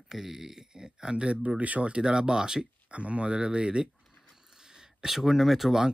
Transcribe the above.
Che andrebbero risolti dalla base, a mio modo di vedere. E secondo me trova.